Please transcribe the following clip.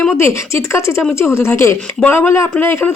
মধ্যে চিৎকার চেঁচামেচি হতে থাকে। বড় বলে আপনারা এখানে।